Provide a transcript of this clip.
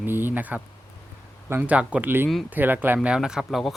นี้นะครับ หลังจากกดลิงก์ Telegram แล้วนะครับ เราก็